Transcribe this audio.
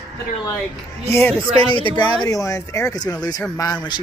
That are like, yeah, the spinny, the gravity ones. Erica's gonna lose her mind when she